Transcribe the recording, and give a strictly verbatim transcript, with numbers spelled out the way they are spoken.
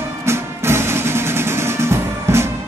(no speech)